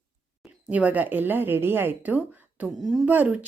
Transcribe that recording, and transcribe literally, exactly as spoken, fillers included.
ಇವಾಗ ಎಲ್ಲ ರೆಡಿ ಆಯಿತು. ತುಂಬ ರುಚಿ.